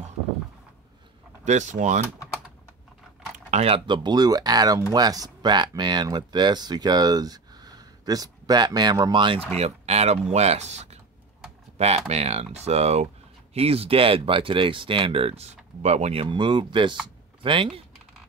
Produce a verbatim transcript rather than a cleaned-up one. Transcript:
This one, I got the blue Adam West Batman with this because this Batman reminds me of Adam West Batman. So he's dead by today's standards. But when you move this thing,